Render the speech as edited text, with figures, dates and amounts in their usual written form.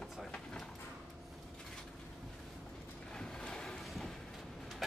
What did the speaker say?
Zeit.